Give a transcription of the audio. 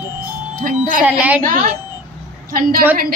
ठंडा सलाद भी है। ठंडा ठंडा।